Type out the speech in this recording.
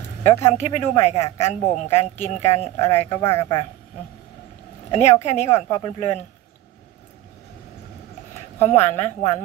เดี๋ยวทำคลิปให้ดูใหม่ค่ะ การบ่มการกินการอะไรก็ว่ากันไป อันนี้เอาแค่นี้ก่อนพอเพลินๆความหวานไหมหวาน